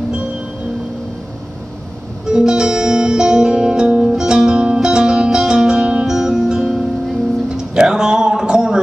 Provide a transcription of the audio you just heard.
Down on the corner.